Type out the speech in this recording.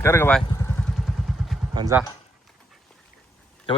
कर ग बाय. आणि जा.